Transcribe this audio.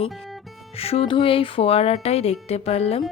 শুধু এই ফোয়ারাটাই দেখতে পারলাম।